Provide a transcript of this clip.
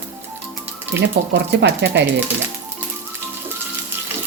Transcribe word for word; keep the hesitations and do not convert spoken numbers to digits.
പിന്നെ കുറച്ച് പച്ച കറിവേപ്പില.